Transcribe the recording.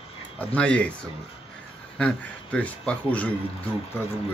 Однояйцевых. То есть похожие друг на друга.